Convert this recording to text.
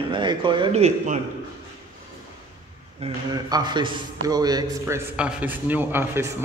Like how you do it, man. Office, Duowei Express office, new office,